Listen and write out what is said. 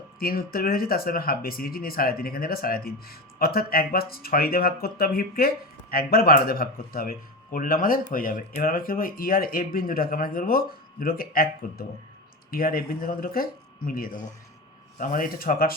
3 উত্তর বের হয়েছে, তার সাথে আমরা হাফ বেশি দিচ্ছি, নিয়ে 3.5, এখানে এটা 3.5। অর্থাৎ একবার 6 দিয়ে ভাগ করতে হবে হিপকে, একবার 12 দিয়ে ভাগ করতে হবে, করলে আমাদের হয়ে যাবে। এবার আমরা কী করবো, ই আর এফ বিন্দুটাকে আমরা কী করবো, দুটোকে এক করে দেবো। ই আর এফ বিন্দুটাকে দুটোকে মিলিয়ে দেবো। তো আমাদের এটা 6 কাট।